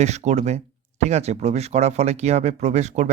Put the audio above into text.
করবে, ঠিক আছে? প্রবেশ করার ফলে কী হবে? প্রবেশ করবে।